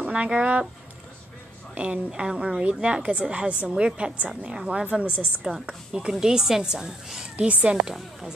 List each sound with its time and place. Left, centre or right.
0.0 s speech: right
1.8 s a woman's voice: right
7.3 s a woman's voice: right
7.8 s a woman's voice: centre